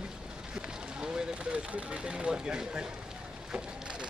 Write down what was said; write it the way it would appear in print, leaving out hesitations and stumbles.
Move అయితే కూడా వేస్తే రిటైనింగ్ వాల్ गिर गया।